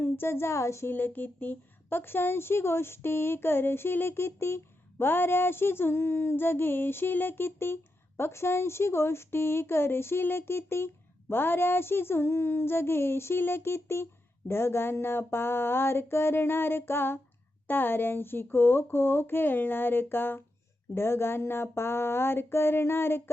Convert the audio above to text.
उंच जाशील किती, पक्ष्यांशी गोष्टी करशील किती, वाऱ्याशी झुंज घेशील किती, पक्ष्यांशी गोष्टी करशील किती, वाऱ्याशी झुंज घेशील किती, ढगांना पार करणार का, ताऱ्यांशी खो खो खेळणार का, ढगांना पार करणार का.